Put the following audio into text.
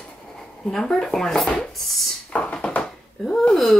Numbered ornaments. Ooh.